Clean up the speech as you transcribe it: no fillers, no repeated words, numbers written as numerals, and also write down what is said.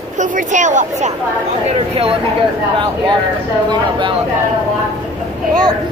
Poof her tail up some. I'll get her tail. Let me get that wash, clean up Valentine. Well,